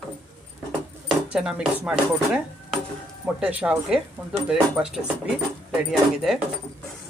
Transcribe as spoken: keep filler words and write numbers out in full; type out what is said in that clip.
ಚೆನ್ನಾಗಿ ಮಿಕ್ಸ್ ಮಾಡಿಕೊಟ್ರೆ ಮೊಟ್ಟೆ ಶಾವಿಗೆ ಒಂದು ಬ್ರೇಕ್ಫಾಸ್ಟ್ ರೆಸಿಪಿ ರೆಡಿಯಾಗಿದೆ.